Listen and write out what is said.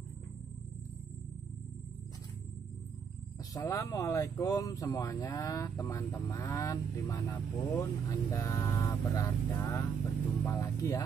Assalamualaikum semuanya teman-teman dimanapun Anda berada, berjumpa lagi ya.